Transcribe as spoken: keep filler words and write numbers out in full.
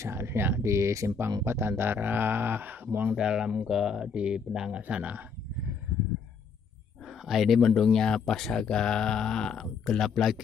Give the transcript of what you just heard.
Harusnya di simpang empat antara Muang Dalam ke di Benanga sana. Nah, ini mendungnya pas agak gelap lagi.